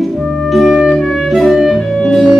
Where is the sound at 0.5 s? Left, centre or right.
Centre.